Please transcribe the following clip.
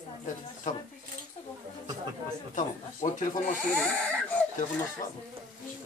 Evet, tamam. Tamam. O telefon numarası verelim. Telefon numarası var mı?